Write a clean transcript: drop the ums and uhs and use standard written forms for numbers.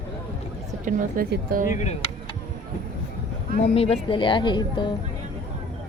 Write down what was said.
सचिन बसले तिथं, मम्मी बसलेली आहे इथं.